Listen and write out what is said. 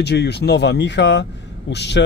Jedzie już nowa micha, uszczelka.